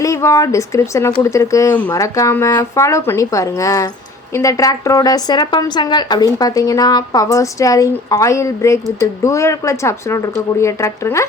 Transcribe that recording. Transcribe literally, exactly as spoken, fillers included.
தெளிவாக டிஸ்கிரிப்ஷனில் கொடுத்துருக்கு. மறக்காமல் ஃபாலோ பண்ணி பாருங்கள். இந்த டிராக்டரோட சிறப்பம்சங்கள் அப்படின்னு பார்த்தீங்கன்னா, power steering, oil brake with dual clutch ஆப்ஷனோட இருக்கக்கூடிய டிராக்டருங்க.